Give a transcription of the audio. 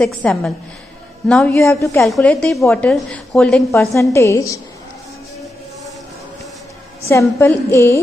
6 ml. Now you have to calculate the water holding percentage. Sample A.